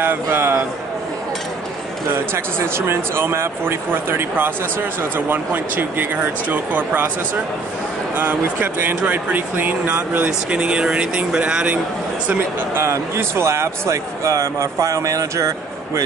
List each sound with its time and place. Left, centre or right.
0.0 s speech: right
2.1 s speech: right
8.2 s speech: right
12.7 s speech: right